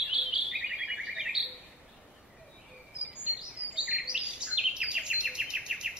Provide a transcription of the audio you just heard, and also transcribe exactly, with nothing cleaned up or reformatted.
(no speech)